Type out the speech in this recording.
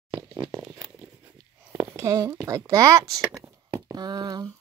Okay, like that.